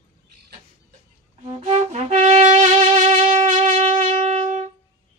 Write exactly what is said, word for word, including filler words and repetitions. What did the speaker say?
(no speech)